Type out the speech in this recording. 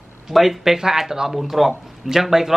3ពេលខ្លះអាចទៅដល់4គ្រាប់អញ្ចឹង3គ្រាប់។